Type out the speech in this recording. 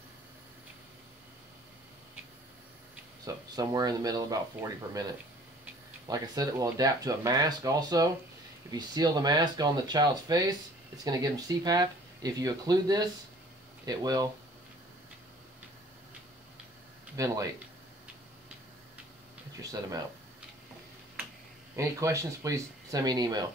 So somewhere in the middle, about 40 per minute. Like I said, it will adapt to a mask also. If you seal the mask on the child's face, it's going to give them CPAP. If you occlude this, it will ventilate at your set amount. Any questions, please send me an email.